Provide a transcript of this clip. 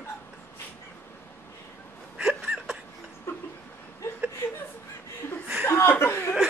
Stop.